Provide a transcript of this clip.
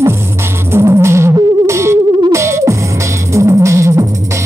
(no speech)